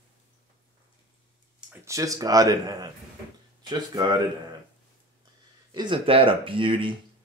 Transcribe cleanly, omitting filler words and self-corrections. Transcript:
I just got it on. Just got it on. Isn't that a beauty?